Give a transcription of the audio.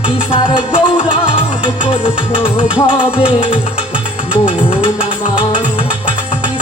কিসার গৌরব করছো ভবে মন আমার।